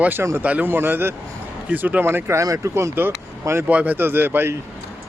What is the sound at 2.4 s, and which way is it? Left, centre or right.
Speech, right.